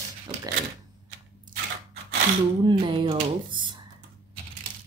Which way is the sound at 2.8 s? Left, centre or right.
Centre.